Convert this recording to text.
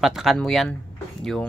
Patakan mo yan yung